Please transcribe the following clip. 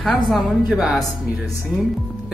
هر زمانی که به اسب می‌رسیم.